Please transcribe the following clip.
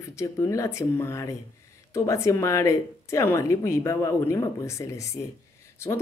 Fi jẹ́ pé o ní láti mọ ara ẹ̀. Tó bá ti mọ ara ẹ̀, tí àwọn àléébù yìí bá wá, ò ní mọ̀ pé ó ń ṣẹlẹ̀ sí ẹ. Ṣùgbọ́n.